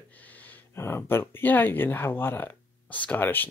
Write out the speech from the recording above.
But yeah, you're gonna have a lot of Scottish.